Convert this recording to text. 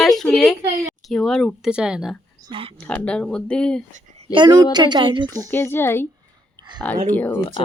শুয়ে কেউ আর উঠতে চায় না ঠান্ডার মধ্যে। কেন উঠতে চায় না? ঢুকে যাই আর কেউ।